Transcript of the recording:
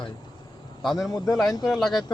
হয়। ধানের মধ্যে লাইন করে লাগাইতে।